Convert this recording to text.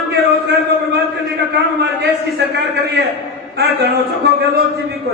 के रोजगार को बर्बाद करने का काम हमारे देश की सरकार कर रही है। और घणो चोखो गहलोत जी भी।